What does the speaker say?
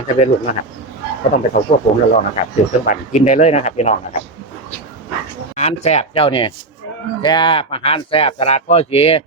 จะเป็นลูกนะครับ ก็ต้องไปเขาควบคุมแล้วนะครับถือเครื่องปั่นกินได้เลยนะครับพี่น้องนะครับ อาหารแซ่บเจ้าเนี่ย แซ่บอาหารแซ่บตลาดพ่อสี